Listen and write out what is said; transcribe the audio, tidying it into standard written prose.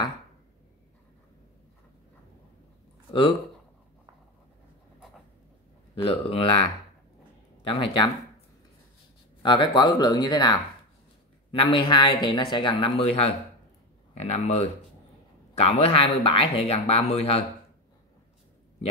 Ước lượng là chấm hai chấm. Kết quả ước lượng như thế nào? 52 thì nó sẽ gần 50 hơn, 50 cộng với 27 thì gần 30 hơn.